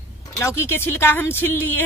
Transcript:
लौकी के छिलका हम छील लिए।